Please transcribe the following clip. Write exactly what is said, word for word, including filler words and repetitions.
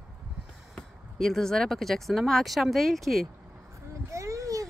Yıldızlara bakacaksın ama akşam değil ki. Ama görünmüyor.